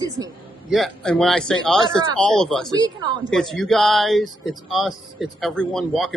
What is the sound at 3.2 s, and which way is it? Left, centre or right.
Speech, centre.